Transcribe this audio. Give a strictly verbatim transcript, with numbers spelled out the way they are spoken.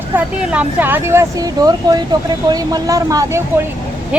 महाराष्ट्रातील आमच्या आदिवासी ढोर कोळी, टोकरे कोळी, मल्हार महादेव कोळी हे.